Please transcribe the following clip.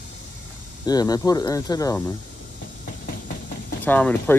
Yeah, man, put it and take it out, man. Time and the place.